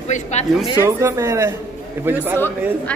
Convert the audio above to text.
Depois de 4 meses. E o sogro também, né? Depois de 4 meses.